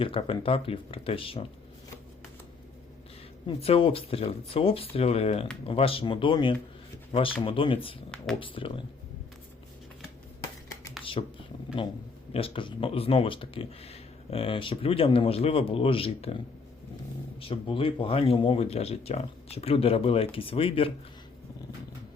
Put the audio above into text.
Пентаклів про те, що, ну, це обстріли. Це обстріли у вашому домі це обстріли. Щоб, ну, я ж кажу, знову ж таки, щоб людям неможливо було жити, щоб були погані умови для життя, щоб люди робили якийсь вибір.